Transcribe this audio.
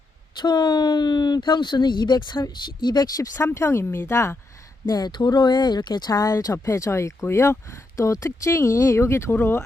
총 평수는 213평입니다. 네, 도로에 이렇게 잘 접해져 있고요. 또 특징이 여기 도로